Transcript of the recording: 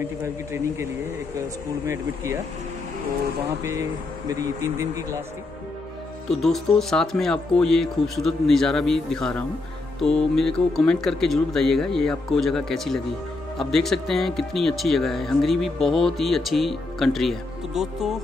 95 की ट्रेनिंग के लिए एक स्कूल में एडमिट किया, तो वहाँ पे मेरी 3 दिन की क्लास थी। तो दोस्तों साथ में आपको ये खूबसूरत नज़ारा भी दिखा रहा हूँ, तो मेरे को कमेंट करके ज़रूर बताइएगा ये आपको जगह कैसी लगी। आप देख सकते हैं कितनी अच्छी जगह है, हंगरी भी बहुत ही अच्छी कंट्री है। तो दोस्तों।